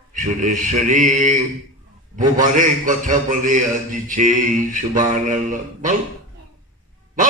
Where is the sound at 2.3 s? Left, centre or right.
Right.